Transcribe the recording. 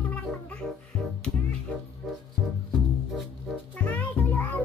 Malaking mangga. Mahal, tulong!